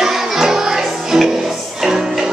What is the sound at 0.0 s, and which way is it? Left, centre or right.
Music, centre.